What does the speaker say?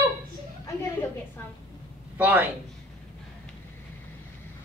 I'm gonna go get some. Fine.